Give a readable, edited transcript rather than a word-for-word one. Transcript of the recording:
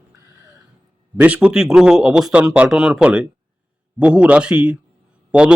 বৃহস্পতি গ্রহ অবস্থান পাল্টানোর ফলে বহু রাশি পদ।